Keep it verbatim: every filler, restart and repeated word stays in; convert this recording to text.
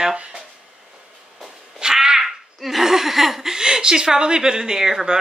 Ha! She's probably been in the air for about